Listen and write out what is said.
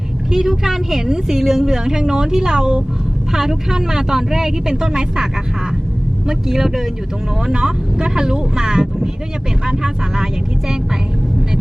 ที่ทุกท่านเห็นสีเหลืองๆทางโน้นที่เราพาทุกท่านมาตอนแรกที่เป็นต้นไม้สักอะค่ะ เมื่อกี้เราเดินอยู่ตรงโน้นเนาะก็ทะลุมาตรงนี้ก็จะเป็นบ้านท่าศาลาอย่างที่แจ้งไปใน